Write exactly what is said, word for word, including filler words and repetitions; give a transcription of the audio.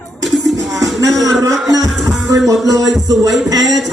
น่ารักน่าชังไปหมดเลย สวยแพ้